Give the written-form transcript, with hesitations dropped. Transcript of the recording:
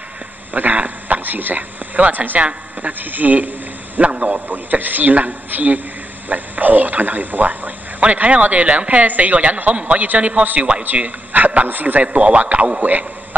我講鄧先生，佢話陳生，那次次咱兩隊這四人去來破團去不愛。我哋睇下我哋兩 pair 四個人可唔可以將呢棵樹圍住？鄧先生大我9歲。